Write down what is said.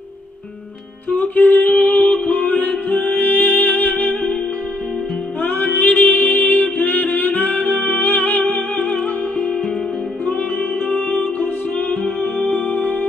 時を超えて会いに行けるなら今度こそ。